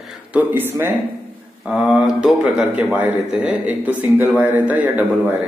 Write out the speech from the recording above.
तो इसमें दो प्रकार के वायर रहते हैं, एक तो सिंगल वायर रहता है या डबल वायर।